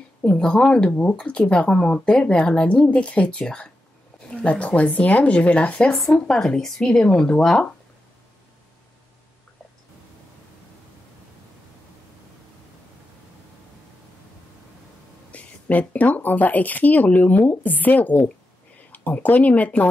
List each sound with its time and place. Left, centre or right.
0.4 s speech: centre
6.1 s speech: centre
15.3 s speech: left